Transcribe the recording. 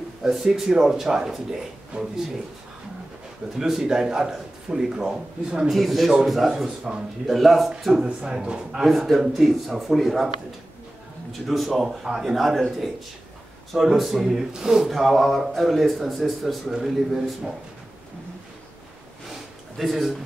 A 6-year-old child today for this age. But Lucy died adult, fully grown. This one is the place Teeth showed that where Lucy was found here. The last two At the site of Ada. Wisdom teeth are fully erupted, which do so in adult age. So Lucy proved how our earliest ancestors were really very small. This is